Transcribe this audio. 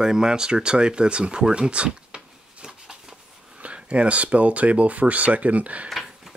By monster type, that's important. And a spell table, first, second,